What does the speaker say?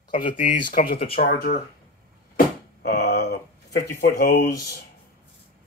Comes with these, comes with the charger, 50-foot hose.